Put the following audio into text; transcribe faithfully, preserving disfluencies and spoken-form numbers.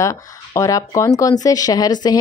और आप कौन कौन से शहर से हैं।